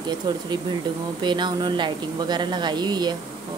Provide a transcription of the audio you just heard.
थोड़ी थोड़ी बिल्डिंगों पे ना उन्होंने लाइटिंग वगैरह लगाई हुई है।